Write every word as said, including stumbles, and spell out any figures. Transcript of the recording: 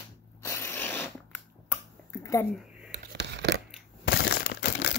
Done.